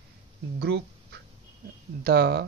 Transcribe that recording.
Group the.